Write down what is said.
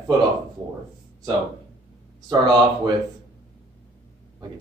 Foot off the floor. So start off with like a